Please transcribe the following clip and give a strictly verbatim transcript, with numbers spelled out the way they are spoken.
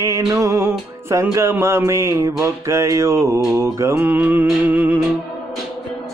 నేను సంగమమే ఒక యోగం.